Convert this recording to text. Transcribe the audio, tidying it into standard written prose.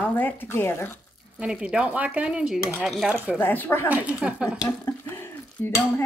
All that together. And if you don't like onions, you haven't got to put them. That's right. You don't